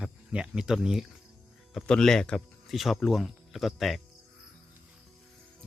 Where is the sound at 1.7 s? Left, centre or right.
Centre.